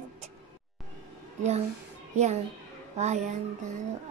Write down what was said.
Yang. Wayan.